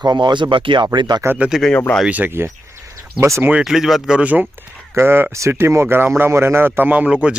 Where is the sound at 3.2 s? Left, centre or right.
Right.